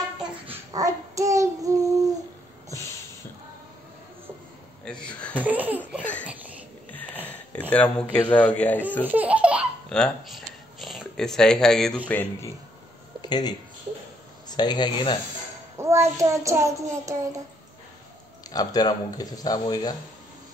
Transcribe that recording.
तेरा मुंह कैसा हो गया आयशु? हाँ, ये सही खा गई तू पेन की खेरी सही खा गई ना? वो तो चाहिए। अब तेरा मुंह कैसे साफ होएगा?